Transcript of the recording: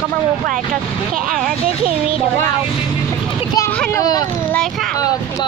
ก็มาบุกไปกับแค่แอนที่ทีวีเดี๋ยวเรา ไปแจกขนมกันเลยค่ะ